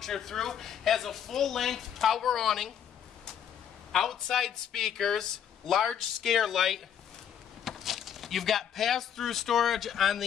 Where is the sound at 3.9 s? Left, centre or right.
Centre.